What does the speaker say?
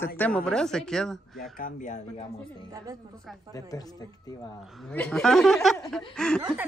Tema por allá se queda. Ya cambia, digamos, de perspectiva. No, tal